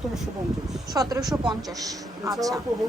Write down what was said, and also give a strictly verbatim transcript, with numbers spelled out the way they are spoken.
সতেরোশো পঞ্চাশ। সতেরোশো পঞ্চাশ। আচ্ছা।